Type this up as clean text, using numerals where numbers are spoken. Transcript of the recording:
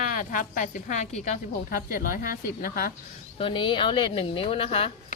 5/85-96/750 นะคะ ตัวนี้ outlet 1 นิ้วนะคะ